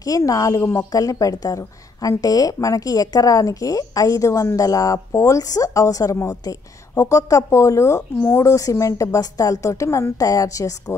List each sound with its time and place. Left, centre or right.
0.0 s a woman's voice: left